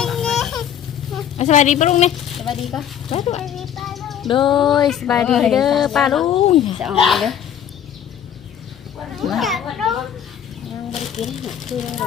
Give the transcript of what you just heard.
สบายดีป้าลุงนี่ สวัสดีก็ ไปด้วยโดยสบายดีเด้อป้าลุง จะออกเด้อ ยังบ่ได้กินคือยัง